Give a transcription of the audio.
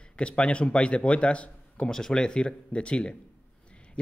Que España es un país de poetas, como se suele decir de Chile.